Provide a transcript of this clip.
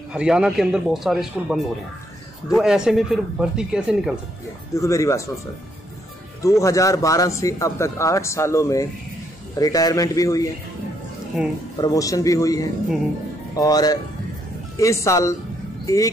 हरियाणा के अंदर बहुत सारे स्कूल बंद हो रहे हैं, तो ऐसे में फिर भर्ती कैसे निकल सकती है? देखो मेरी बात सुनो सर, 2012 से अब तक 8 सालों में रिटायरमेंट भी हुई है, प्रमोशन भी हुई है, और इस साल एक।